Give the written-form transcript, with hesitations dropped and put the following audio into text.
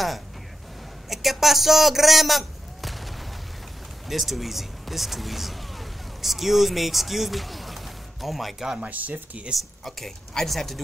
¿Qué pasó, grandma? This too easy. This too easy. Excuse me, excuse me. Oh my god, my shift key. It's okay. I just have to do.